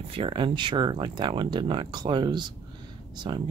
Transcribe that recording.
If you're unsure, like that one did not close, so I'm